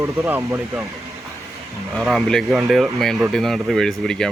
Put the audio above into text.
കൊടുത്ത് റാമ്പ് പണിക്കാണ്. ആ റാമ്പിലേക്ക് വണ്ടി മെയിൻ റോട്ടിൽ നിന്ന് അങ്ങോട്ട് റിവേഴ്സ് പിടിക്കാൻ.